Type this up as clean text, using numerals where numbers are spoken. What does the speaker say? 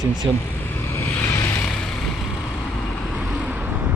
Ascension.